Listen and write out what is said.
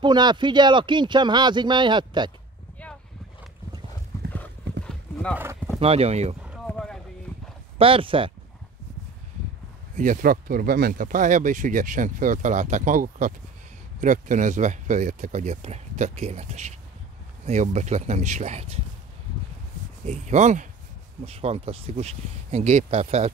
Kapunál figyel, a kincsemházig mehettek. Ja. Na. Nagyon jó. Persze. Ugye a traktor bement a pályába, és ügyesen föltalálták magukat, rögtönözve följöttek a gyöpre. Tökéletes. Jobb ötlet nem is lehet. Így van. Most fantasztikus. Én géppel fel.